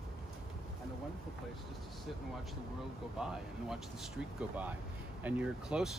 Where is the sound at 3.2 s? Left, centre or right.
Centre.